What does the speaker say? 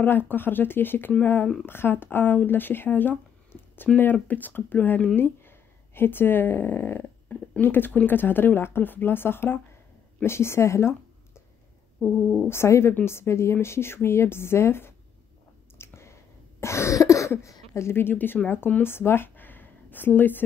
هكا خرجت لي شي كلمة خاطئه ولا شي حاجة، نتمنى يا ربي تقبلوها مني، حيت ملي كتكوني كتهضري والعقل في بلاصة أخرى ماشي ساهله وصعيبه بالنسبة ليا، ماشي شوية بزاف. هذا الفيديو بديته معكم من الصباح، صليت.